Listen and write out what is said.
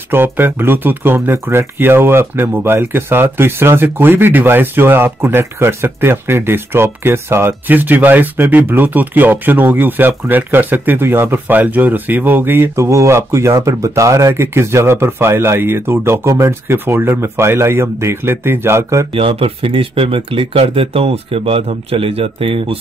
Desktop है, Bluetooth को हमने कनेक्ट किया हुआ है अपने मोबाइल के साथ। तो इस तरह से कोई भी डिवाइस जो है आप कनेक्ट कर सकते हैं अपने डेस्कटॉप के साथ। जिस डिवाइस में भी ब्लूटूथ की ऑप्शन होगी उसे आप कनेक्ट कर सकते हैं। तो यहाँ पर फाइल जो है रिसीव हो गई है, तो वो आपको यहाँ पर बता रहा है कि किस जगह पर फाइल आई है। तो डॉक्यूमेंट्स के फोल्डर में फाइल आई, हम देख लेते हैं जाकर। यहाँ पर फिनिश पे मैं क्लिक कर देता हूँ, उसके बाद हम चले जाते हैं उस।